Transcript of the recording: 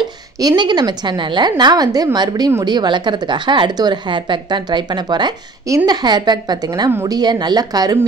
இன்றைக்கி நம்ம சேனலில் நான் வந்து மறுபடியும் முடியை வளர்க்குறதுக்காக அடுத்து ஒரு ஹேர் பேக் தான் ட்ரை பண்ண போகிறேன். இந்த ஹேர் பேக் பார்த்திங்கன்னா முடியை நல்லா கருமையாக